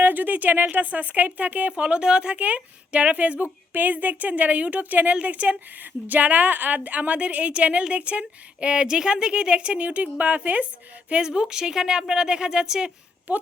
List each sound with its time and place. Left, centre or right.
0.0 s a woman's voice: right
11.1 s speech: centre